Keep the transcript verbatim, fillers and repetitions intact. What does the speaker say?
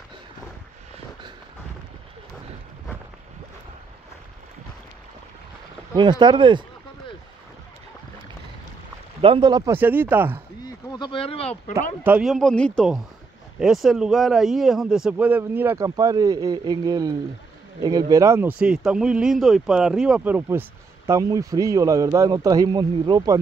Buenas tardes. Dando la paseadita. Sí, ¿cómo está por allá arriba, perrón? Está, está bien bonito. Ese lugar ahí es donde se puede venir a acampar eh, en el, en el verano. Sí, está muy lindo y para arriba, pero pues está muy frío, la verdad. No trajimos ni ropa.